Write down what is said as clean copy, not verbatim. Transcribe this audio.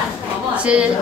吃。